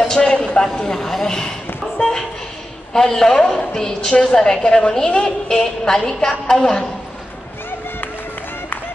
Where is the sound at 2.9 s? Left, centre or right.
Centre.